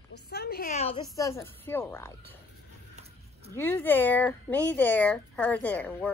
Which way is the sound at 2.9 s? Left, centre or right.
Centre.